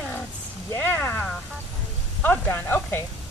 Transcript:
Yeah. All done. Okay.